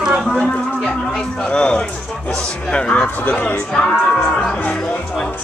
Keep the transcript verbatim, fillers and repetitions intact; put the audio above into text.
Oh, this apparently we have to look at you.